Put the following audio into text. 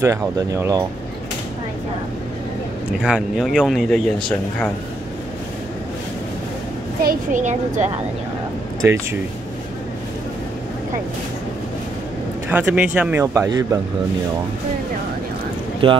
最好的牛肉。看一下。你看，你用你的眼神看。这一区应该是最好的牛肉。这一区。看一下。它这边现在没有摆日本和牛。这边没有和牛啊。对啊。